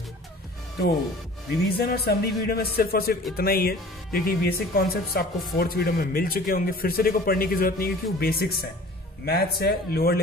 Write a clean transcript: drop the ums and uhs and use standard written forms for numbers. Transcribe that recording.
तो रिवीजन और summary video में सिर्फ और सिर्फ इतना ही है, क्योंकि बेसिक कॉन्सेप्ट्स आपको फोर्थ वीडियो में मिल चुके होंगे। फिर से देखो पढ़ने की जरूरत नहीं है क्योंकि वो बेसिक्स हैं, मैथ्स है, लोअर।